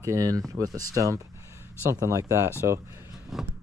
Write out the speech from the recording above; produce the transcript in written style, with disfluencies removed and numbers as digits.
In with a stump, something like that. So.